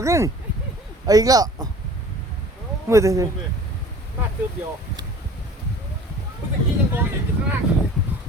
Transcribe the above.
นี่เอาอีกแล้ว มือเดียว มาเติมเดียว เมื่อกี้ยังมองเห็นอยู่ข้างล่างเลย